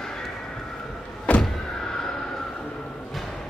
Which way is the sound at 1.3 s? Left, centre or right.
Left.